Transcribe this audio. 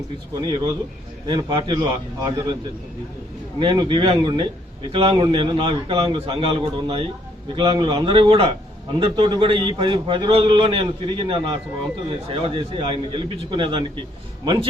తీసుకొని ఈరోజు నేను పార్టీలో ఆధ్వర్యం చేస్తాను. నేను దివ్యాంగుడిని, వికలాంగుడిని. నేను నా వికలాంగుల సంఘాలు కూడా ఉన్నాయి. వికలాంగులు అందరూ కూడా అందరితోటి కూడా ఈ 10 రోజుల్లో నేను తిరిగి నా వంతు సేవ చేసి ఆయన్ని గెలిపించుకునేదానికి మంచి.